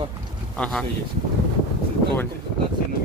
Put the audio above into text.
Все є. Понял. Комплектації.